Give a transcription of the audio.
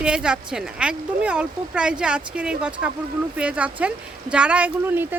পেয়ে যাচ্ছেন। একদমই অল্প প্রাইজে আজকের এই গজ কাপড়গুলো পেয়ে যাচ্ছেন। যারা এগুলো নিতে